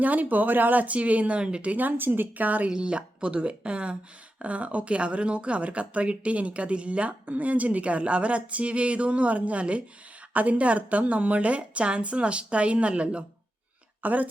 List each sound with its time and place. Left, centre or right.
0.0 s speech: right
1.4 s speech: right
1.7 s a woman's voice: right
2.4 s speech: right
2.6 s speech: right
14.0 s a woman's voice: right